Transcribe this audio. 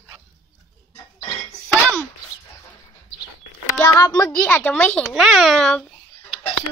สาม เดี๋ยวครับ เมื่อกี้อาจจะไม่เห็นหน้าครับ